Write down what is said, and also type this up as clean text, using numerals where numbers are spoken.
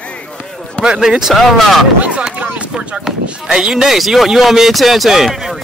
What nigga talking about? Wait till I get on this court, y'all gonna be shit. Hey, you next. You on me and 10 team.